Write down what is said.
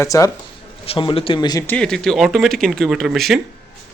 Hatcher সম্বলিত এই মেশিনটি, এটি একটি automatic incubator machine.